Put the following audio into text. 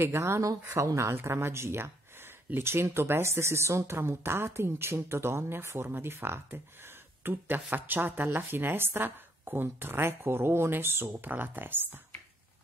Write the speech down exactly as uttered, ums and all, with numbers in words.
Tegano fa un'altra magia. Le cento bestie si son tramutate in cento donne a forma di fate, tutte affacciate alla finestra con tre corone sopra la testa.